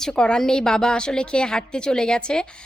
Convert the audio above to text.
কিছু করার নেই, বাবা আসলে খেয়ে হাঁটতে চলে গেছে।